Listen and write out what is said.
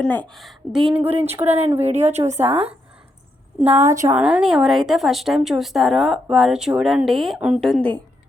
దీని గురించి కూడా నేను వీడియో చూసా. నా ఛానల్ని ఎవరైతే ఫస్ట్ టైం చూస్తారో వారు చూడండి, ఉంటుంది.